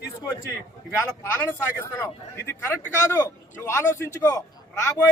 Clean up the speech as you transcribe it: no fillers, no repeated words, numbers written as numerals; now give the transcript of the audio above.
తీసుకువచ్చి ఈవేళ పాలన సాగిస్తున్నావు. ఇది కరెక్ట్ కాదు, నువ్వు ఆలోచించుకో. రాబోయే.